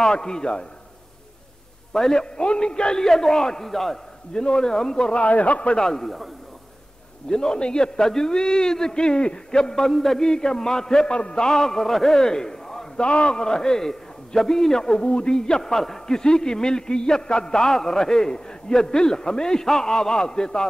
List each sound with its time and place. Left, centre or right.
0.0 s speech: centre
1.9 s a man's voice: centre
4.3 s speech: left
5.2 s a man's voice: left
5.8 s a man's voice: centre
7.2 s a man's voice: centre
13.0 s speech: left
13.4 s a man's voice: centre